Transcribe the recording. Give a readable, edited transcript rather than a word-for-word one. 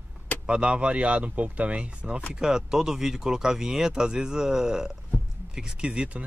Pra dar uma variada um pouco também. Senão fica todo vídeo colocar vinheta, às vezes fica esquisito, né?